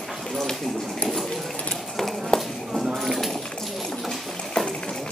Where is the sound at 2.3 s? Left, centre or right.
Left.